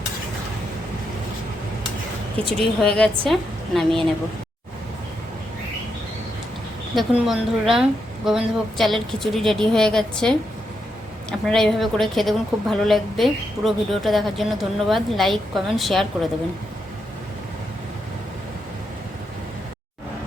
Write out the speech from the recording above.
খিচুড়ি হয়ে গেছে, নামিয়ে নেব। দেখুন বন্ধুরা, গোবিন্দভোগ চালের খিচুড়ি রেডি হয়ে গেছে। আপনারা এইভাবে করে খেয়ে দেখুন, খুব ভালো লাগবে। পুরো ভিডিওটা দেখার জন্য ধন্যবাদ। Like, comment, share করে দেবেন।